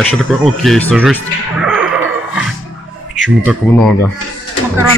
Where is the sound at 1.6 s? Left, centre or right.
Centre.